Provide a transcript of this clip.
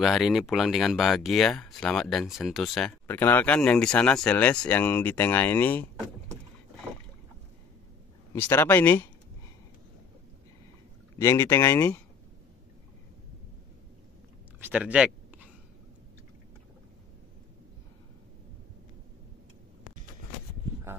Hari ini pulang dengan bahagia, selamat dan sentosa. Perkenalkan, yang di sana Celes, yang di tengah ini Mister apa ini? Yang di tengah ini Mr. Jack.